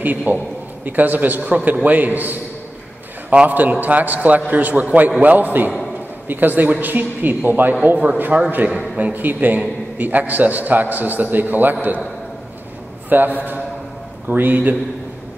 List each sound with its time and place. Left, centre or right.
0.0 s a man's voice: right
3.4 s a man's voice: right
9.1 s a man's voice: right
13.1 s a man's voice: right